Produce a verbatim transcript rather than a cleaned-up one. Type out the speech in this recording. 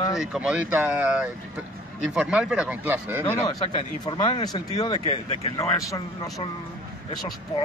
Sí, comodita, informal pero con clase, ¿eh? Mira. No, No, exactamente. Informal en el sentido de que, de que no, es, son, no son esos.